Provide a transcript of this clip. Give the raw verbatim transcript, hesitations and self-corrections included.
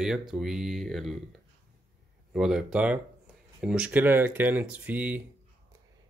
ديت والوضع بتاعها. المشكلة كانت في.